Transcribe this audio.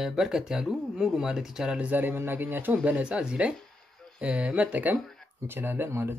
በርከት ያሉ ሙሉ ማለት ይቻላል እዛ ላይ የምናገኛቸውን በነፃ እዚህ ላይ መጠቀም እንችላለን ማለት ነው።